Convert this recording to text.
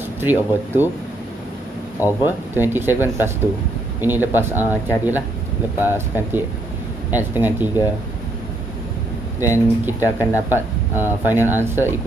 3 over 2 over 27 plus 2. Ini lepas carilah, lepas ganti x dengan 3. Then kita akan dapat final answer.